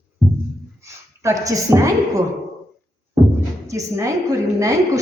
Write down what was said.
Так тісненько, тісненько, рівненько.